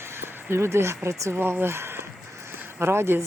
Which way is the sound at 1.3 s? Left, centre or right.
Right.